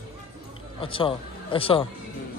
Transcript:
अच्छा ऐसा।